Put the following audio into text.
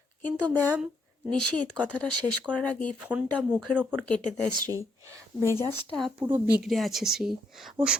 কিন্তু ম্যাম। নিশীথ কথাটা শেষ করার আগেই ফোনটা মুখের ওপর কেটে দেয় শ্রী। মেজাজটা পুরো বিগড়ে আছে শ্রী। ও।